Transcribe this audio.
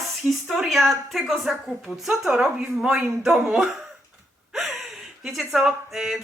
Historia tego zakupu. Co to robi w moim domu? Wiecie co?